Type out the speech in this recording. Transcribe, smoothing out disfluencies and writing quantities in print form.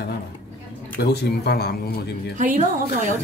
你好似五花腩咁喎，知唔知？係咯，我就話有。